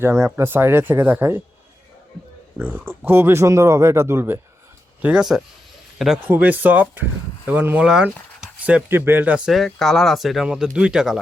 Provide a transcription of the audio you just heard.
যে আমি আপনার সাইডে থেকে দেখাই, খুবই সুন্দরভাবে এটা দুলবে, ঠিক আছে। এটা খুবই সফট এবং মোলায়েম, সেফটি বেল্ট আছে, কালার আছে এটার মধ্যে দুইটা কালার।